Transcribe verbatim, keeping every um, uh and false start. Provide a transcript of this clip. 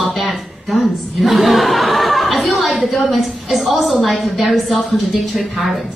Ban guns, you know? I feel like the government is also like a very self-contradictory parent.